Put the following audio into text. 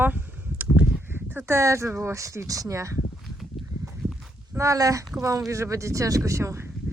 To też by było ślicznie. No ale Kuba mówi, że będzie ciężko się